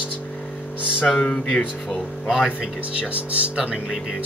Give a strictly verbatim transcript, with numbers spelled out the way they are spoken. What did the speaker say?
So beautiful. Well, I think it's just stunningly beautiful.